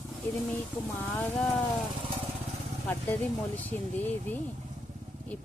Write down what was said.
ఇది మీకు బాగా పడ్డది, మొలిసింది ఇది. ఈ.